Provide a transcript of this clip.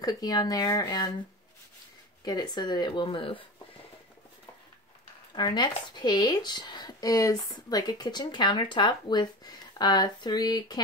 Cookie on there and get it so that it will move. Our next page is like a kitchen countertop with three